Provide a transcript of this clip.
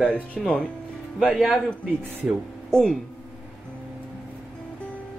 Este nome, variável pixel 1.